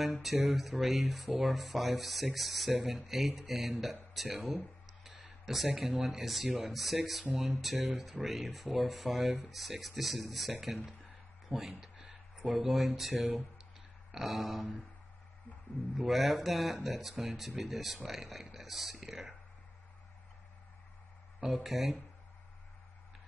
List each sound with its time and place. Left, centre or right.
0.0 s speech: centre
11.8 s a sound: centre
13.2 s speech: right
14.1 s speech: centre
16.0 s speech: centre
21.4 s speech: centre